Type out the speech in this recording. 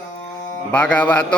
Bhagavato.